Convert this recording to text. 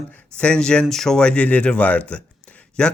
Saint-Jean şövalyeleri vardı.